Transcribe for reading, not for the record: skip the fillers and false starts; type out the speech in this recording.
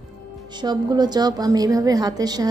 সবগুলো চপ আমি এভাবে হাতের সাহায্যে।